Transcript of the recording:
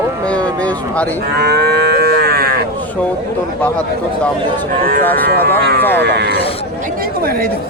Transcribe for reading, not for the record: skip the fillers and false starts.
বেশ ভারী। 70-72 দাম দিচ্ছে, 85,000 চাওয়া দাম।